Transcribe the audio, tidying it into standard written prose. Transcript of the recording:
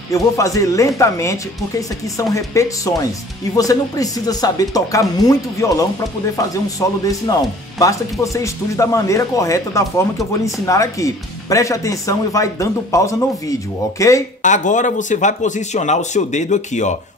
Eu vou fazer lentamente, porque isso aqui são repetições. E você não precisa saber tocar muito violão para poder fazer um solo desse não. Basta que você estude da maneira correta, da forma que eu vou lhe ensinar aqui. Preste atenção e vai dando pausa no vídeo, ok? Agora você vai posicionar o seu dedo aqui, ó.